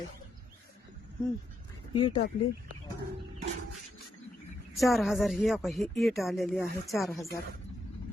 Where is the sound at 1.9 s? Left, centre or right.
Left.